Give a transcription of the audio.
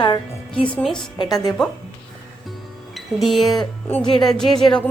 আর কিশমিশ এটা দেব। দিয়ে যেটা যে যেরকম।